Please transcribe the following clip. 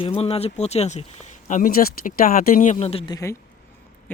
এমন না যে পচে আছে। আমি জাস্ট একটা হাতে নিয়ে আপনাদের দেখাই।